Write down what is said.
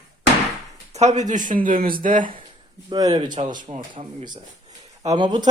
Tabi düşündüğümüzde böyle bir çalışma ortamı güzel. Ama bu